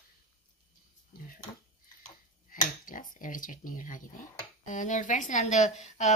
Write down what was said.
ನೋಡಿ, high class ಎರಡು ಚಟ್ನಿಗಳಾಗಿದೆ. ನೋಡಿ ಫ್ರೆಂಡ್ಸ್, ನಂದು.